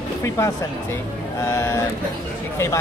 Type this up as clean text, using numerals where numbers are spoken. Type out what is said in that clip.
£3.70. It came out.